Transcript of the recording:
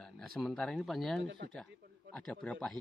Nah, sementara ini panjenengan sudah ada berapa